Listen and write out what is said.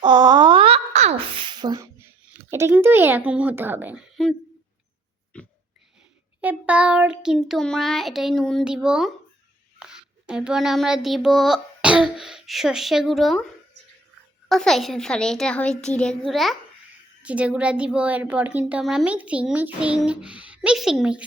Of. এটা কিন্তু এরকম হতে হবে। এবার কিন্তু আমরা এটাই নুন দিব। এরপর আমরা দিব সর্ষে গুঁড়ো, ও সরি সরি, এটা হবে জিরে গুঁড়া। জিরে গুঁড়া দিব। এরপর কিন্তু আমরা mixing mixing mixing mixing.